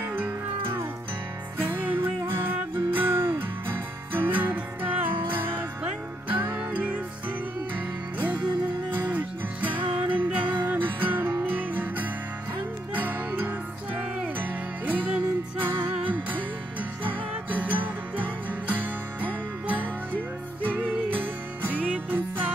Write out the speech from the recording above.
You are saying we have the moon, some are the stars, when all you see is an illusion shining down in front of me. And there you say, even in time, we shall control the day. And what you see deep inside.